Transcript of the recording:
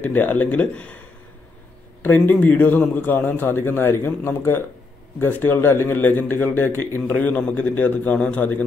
അല്ലെങ്കിൽ trending videos നമുക്ക് കാണാൻ സാധിക്കുന്നതായിരിക്കും. നമുക്ക് ഗസ്റ്റുകളുടെ അല്ലെങ്കിൽ ലെജൻഡുകളുടെയൊക്കെ ഇന്റർവ്യൂ നമുക്ക് ഇതിന്റെ അകത്ത് കാണാൻ സാധിക്കും.